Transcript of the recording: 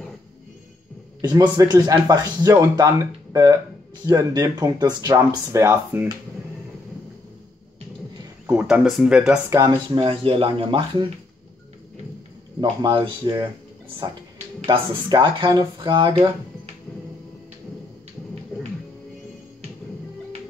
Ich muss wirklich einfach hier und dann hier in dem Punkt des Jumps werfen. Gut, dann müssen wir das gar nicht mehr hier lange machen. Nochmal hier, zack. Das ist gar keine Frage.